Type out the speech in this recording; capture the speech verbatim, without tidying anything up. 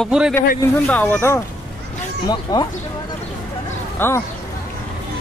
पुरै देखाइदिन्छु नि त अब त म। अँ अँ।